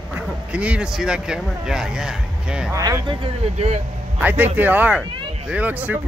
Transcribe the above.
Can you even see that camera? Yeah, you can. I don't think they're gonna do it. I think they are. They look super.